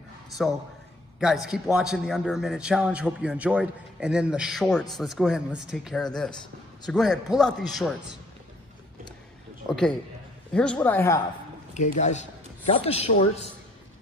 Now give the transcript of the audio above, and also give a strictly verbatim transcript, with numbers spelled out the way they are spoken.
So guys, keep watching the under a minute challenge. Hope you enjoyed. And then the shorts, let's go ahead and let's take care of this. So go ahead, pull out these shorts. Okay, here's what I have. Okay, guys, got the shorts.